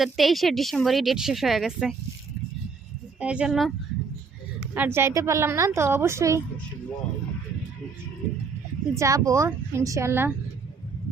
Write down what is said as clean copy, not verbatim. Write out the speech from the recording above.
23শে ডিসেম্বরই date শেষ হয়ে গেছে, এই জন্য আর যাইতে পারলাম না। তো অবশ্যই যাব ইনশাল্লাহ।